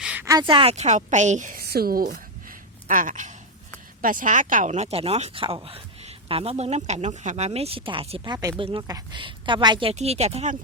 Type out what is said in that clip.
อาจารย์เข้าไปสู่ ป่าช้าเก่าเนาะจ้ะเนาะเขา มาเบิ่งน้ำกันเนาะค่ะว่าแม่ชิตาสิพาไปเบิ่งเนาะค่ะกับไหว้เจ้าที่เจ้าทาง